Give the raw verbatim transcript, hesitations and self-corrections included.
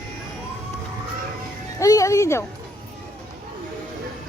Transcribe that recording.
এদিকে এদিকে যাও।